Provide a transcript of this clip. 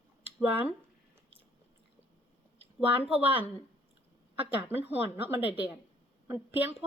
หวาน หวานเพราะว่าอากาศมันร้อนเนาะ มันได้แดด มันเพียงพ